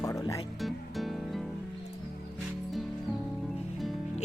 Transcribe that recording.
করলায়।